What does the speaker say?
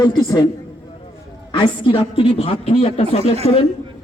বলতেছেন আজকে রাত্রি ভাত খেয়ে একটা চকলেট খাবেন।